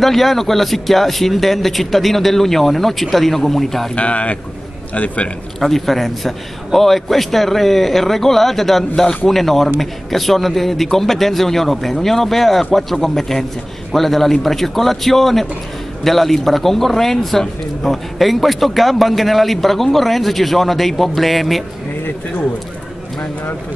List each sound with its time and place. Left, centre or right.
0.0 s a man's voice: centre
3.9 s speech: left
5.6 s a man's voice: centre